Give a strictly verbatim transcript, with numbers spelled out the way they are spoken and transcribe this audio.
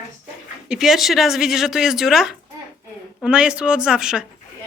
I pierwszy raz widzi, że tu jest dziura? Ona jest tu od zawsze.